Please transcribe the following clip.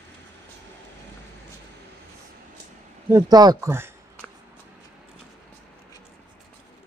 I tako je.